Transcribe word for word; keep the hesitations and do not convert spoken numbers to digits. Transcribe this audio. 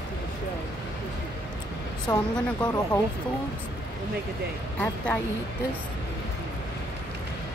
So I'm gonna go to Whole Foods We'll make a date. after I eat this.